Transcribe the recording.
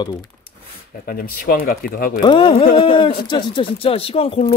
약간 좀 시광 같기도 하고요. 진짜, 진짜, 진짜 시광 콜로.